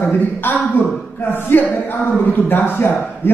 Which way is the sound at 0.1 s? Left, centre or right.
Left.